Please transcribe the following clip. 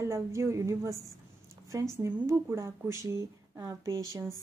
Love you universe. Friends, ನಿಮಗೂ ಕೂಡ ಖುಷಿ, ಪೇಷನ್ಸ್.